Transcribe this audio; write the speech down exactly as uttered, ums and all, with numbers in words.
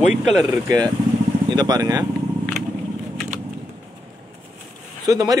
White colour இருக்கு, இதை பாருங்க. ஸோ இந்த மாதிரி.